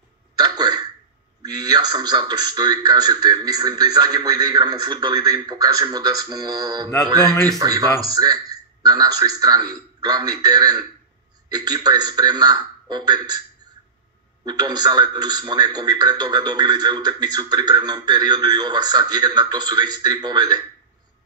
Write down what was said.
Tako je. I ja sam zato što vi kažete, mislim da izađemo i da igramo fudbal i da im pokažemo da smo bolja Na to mislim, ekipa, imamo da. sve na našoj strani, glavni teren, ekipa je spremna, opet u tom zaletu smo nekom i pre toga dobili dve utakmice u pripremnom periodu i ova sad jedna, to su već tri pobede.